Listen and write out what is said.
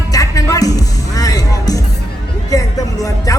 จัดแม่นบ่นี่ ไม่ กูแจ้งตำรวจจั